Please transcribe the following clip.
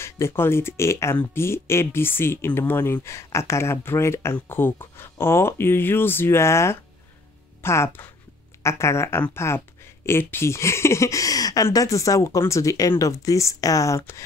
They call it A and B, ABC in the morning, akara, bread and coke. Or you use your pap, akara and pap, AP. And that is how we come to the end of this.